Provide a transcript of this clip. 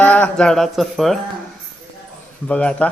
झाडाचं फळ बघा आता.